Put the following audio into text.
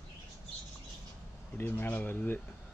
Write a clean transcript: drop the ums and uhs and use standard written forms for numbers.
அப்படியே மேலே வருது.